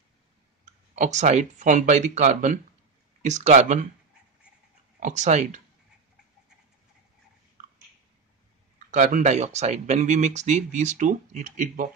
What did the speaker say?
Oxide formed by the carbon is carbon oxide, carbon dioxide. When we mix these two, it